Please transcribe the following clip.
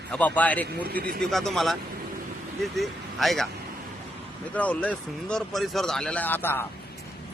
हा बा, बाहेर एक मूर्ती दिसते का तुम्हाला? दिसते आहे का मित्रांनो? लय सुंदर परिसर झालेला आहे आता.